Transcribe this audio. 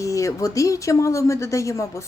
І води чимало ми додаємо або